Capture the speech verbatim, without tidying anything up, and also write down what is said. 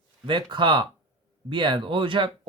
ve K bir yerde olacak.